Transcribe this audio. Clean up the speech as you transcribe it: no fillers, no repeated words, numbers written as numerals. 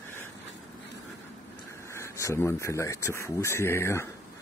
Soll man vielleicht zu Fuß hierher?